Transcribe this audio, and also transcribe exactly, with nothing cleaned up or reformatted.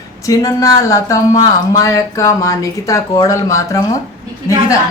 చిన్న లతమ్మ, అమ్మాయి అక్క, మా నిఖిత కోడలు మాత్రము, నిఖిత.